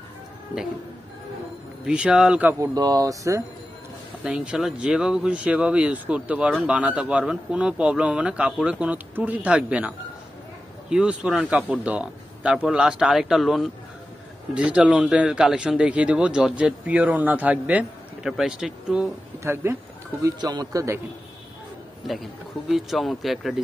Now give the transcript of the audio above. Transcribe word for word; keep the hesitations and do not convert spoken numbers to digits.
দেখেন বিশাল কাপড় দেওয়া আছে। আপনি ইনশাল্লাহ যেভাবে খুশি সেভাবে ইউজ করতে পারবেন, বানাতে পারবেন, কোনো প্রবলেম হবে না, কাপড়ে কোনো ত্রুটি থাকবে না, হিউজ পরিমাণ কাপড় দেওয়া। তারপর লাস্ট আরেকটা লোন ডিজিটাল লোনের কালেকশন দেখিয়ে দেবো। জর্জেট পিওর ওড়না থাকবে, এটা প্রাইসটা একটু থাকবে, খুবই চমৎকার। দেখেন দেখেন খুবই চমৎকার একটা।